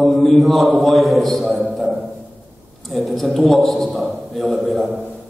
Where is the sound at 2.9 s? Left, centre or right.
Centre.